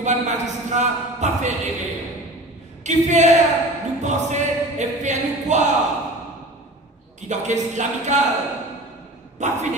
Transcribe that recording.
Bann mazistra pa fer erer? Kifer nou panse e fer nou krwar ki dan kes Lamikal pa finn